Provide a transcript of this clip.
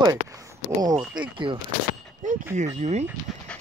Oh, thank you. Thank you, Yui.